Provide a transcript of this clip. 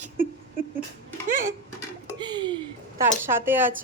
তার সাথে আছে।